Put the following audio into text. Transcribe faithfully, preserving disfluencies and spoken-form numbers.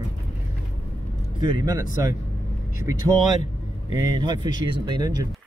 thirty minutes, so she'll be tired and hopefully she hasn't been injured.